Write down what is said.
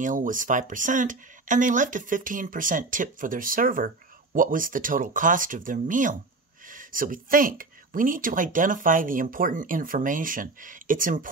Meal was 5%, and they left a 15% tip for their server. What was the total cost of their meal? So we think we need to identify the important information. It's important.